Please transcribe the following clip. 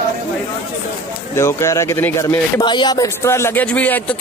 देखो कह रहा है कितनी गर्मी है। भाई आप एक्स्ट्रा लगेज भी है तो।